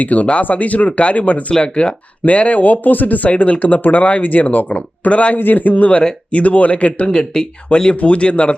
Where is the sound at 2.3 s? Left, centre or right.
Left.